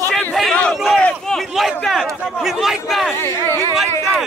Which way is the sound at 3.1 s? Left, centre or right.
Left.